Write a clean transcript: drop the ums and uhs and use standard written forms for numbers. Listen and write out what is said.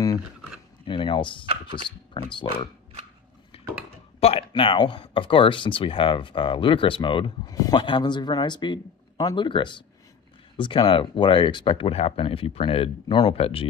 Anything else, it just printed slower. But now, of course, since we have Ludicrous mode, what happens if you print high speed on Ludicrous? This is kind of what I expect would happen if you printed normal PETG